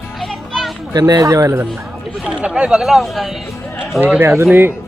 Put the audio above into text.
कन्या जेवायला चालला. आणि इकडे अजूनही.